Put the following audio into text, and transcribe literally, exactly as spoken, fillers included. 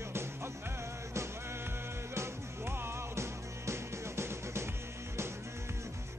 Afin de pouvoir de nuire, ne prive plus.